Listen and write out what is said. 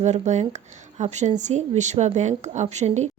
Bank, option C ವಿಶ್ವ bank, option D.